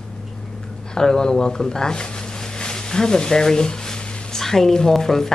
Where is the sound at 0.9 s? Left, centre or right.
Centre.